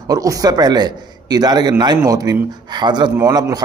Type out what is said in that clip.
और उससे पहले इदारे के नायब मोहतमिम हज़रत मौलाना अब्दुल।